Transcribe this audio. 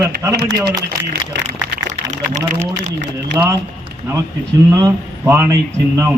தளபதி அவர்களுக்கு இருக்கிறது. அந்த உணர்வோடு நீங்கள் எல்லாம் நமக்கு சின்னம் பானை சின்னம்.